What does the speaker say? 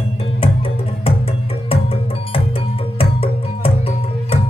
(no speech)